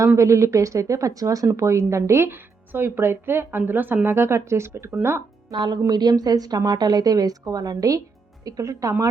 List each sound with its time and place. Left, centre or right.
0.2 s speech: right
1.5 s speech: right
4.0 s speech: right
5.5 s a woman's voice: right